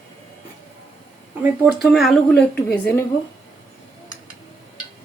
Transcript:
আমি প্রথমে আলুগুলো একটু ভেজে নেব।